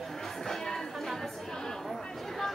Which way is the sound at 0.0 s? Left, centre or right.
Centre.